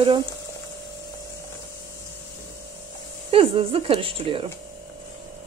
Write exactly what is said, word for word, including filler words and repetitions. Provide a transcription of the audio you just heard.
Hızlı hızlı karıştırıyorum.